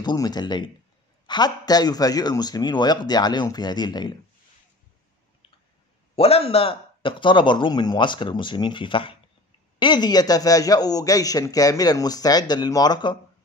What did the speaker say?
ظلمة الليل حتى يفاجئ المسلمين ويقضي عليهم في هذه الليلة. ولما اقترب الروم من معسكر المسلمين في فحل، إذ يتفاجأوا جيشا كاملا مستعدا للمعركة.